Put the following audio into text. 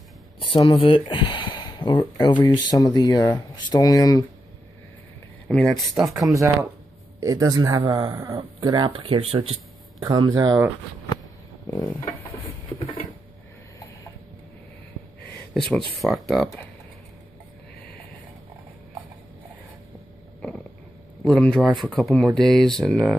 Some of it, I overused some of the Rust-Oleum. I mean, that stuff comes out. It doesn't have a good applicator, so it just comes out. This one's fucked up. Let them dry for a couple more days, and